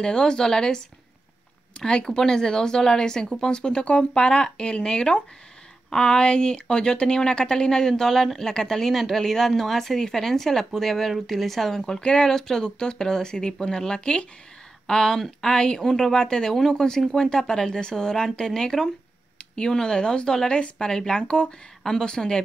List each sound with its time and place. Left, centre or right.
0.0 s speech: left